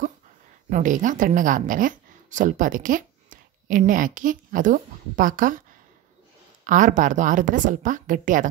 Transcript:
ನೋಡಿ, ಈಗ ತಣ್ಣಗಾದಮೇಲೆ ಸ್ವಲ್ಪ ಅದಕ್ಕೆ ಎಣ್ಣೆ ಹಾಕಿ, ಅದು ಪಾಕ ಆರಬಾರ್ದು, ಆರಿದ್ರೆ ಸ್ವಲ್ಪ ಗಟ್ಟಿಯಾದಂಗೆ.